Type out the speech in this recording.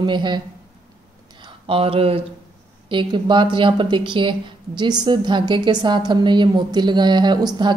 में है। और एक बात यहाँ पर देखिए, जिस धागे के साथ हमने ये मोती लगाया है उस धागे।